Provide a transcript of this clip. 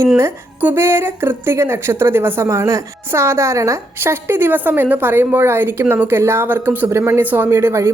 ഇന്ന് കുബേര കൃത്തിക നക്ഷത്ര ദിവസമാണ്. സാധാരണ ഷഷ്ടി ദിവസം എന്ന് പറയുമ്പോഴായിരിക്കും നമുക്ക് എല്ലാവർക്കും സുബ്രഹ്മണ്യ സ്വാമിയുടെ വഴി.